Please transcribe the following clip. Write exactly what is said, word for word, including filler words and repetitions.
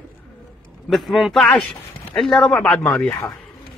ب ثمانية عشر الا ربع بعد ما ابيعها.